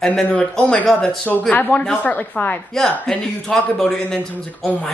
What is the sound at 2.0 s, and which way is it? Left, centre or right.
Speech, left.